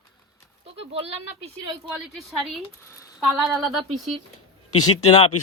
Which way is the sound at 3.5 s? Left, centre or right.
Centre.